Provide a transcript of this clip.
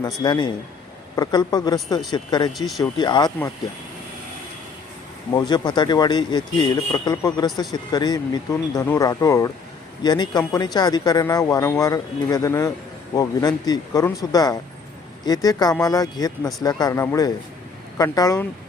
नसल्याने प्रकल्पग्रस्त शेतकऱ्यांची शेवटी आत्महत्या. मौजे फताटेवाडी येथील प्रकल्पग्रस्त शेतकरी मिथुन धनु राठोड यांनी कंपनीच्या अधिकाऱ्यांना वारंवार निवेदनं व विनंती करूनसुद्धा येथे कामाला घेत नसल्याकारणामुळे कंटाळून.